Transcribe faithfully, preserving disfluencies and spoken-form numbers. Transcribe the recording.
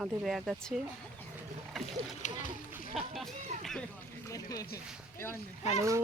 কাঁধে ব্যাগ আছে। হ্যালো।